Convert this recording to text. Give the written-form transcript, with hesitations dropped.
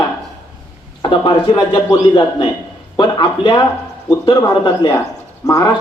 आता पारसी राज्यात बोलली जात नाही, पण आपल्या उत्तर भारतातल्या महाराष्ट्र.